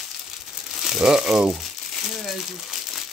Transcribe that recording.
Uh-oh.